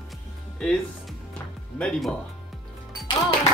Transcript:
Is Medimar. Oh.